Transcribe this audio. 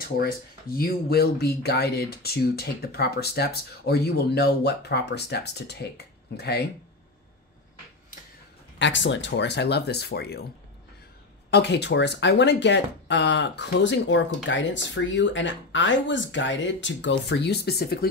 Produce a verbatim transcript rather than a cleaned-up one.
Taurus, you will be guided to take the proper steps, or you will know what proper steps to take, okay? Excellent, Taurus. I love this for you. Okay, Taurus, I wanna get uh, closing oracle guidance for you, and I was guided to go for you specifically.